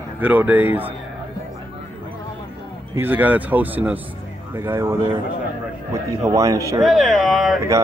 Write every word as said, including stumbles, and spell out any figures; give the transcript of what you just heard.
Good old days. He's the guy that's hosting us. The guy over there with the Hawaiian shirt. The guy.